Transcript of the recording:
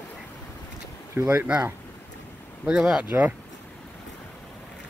Too late now. Look at that, Joe.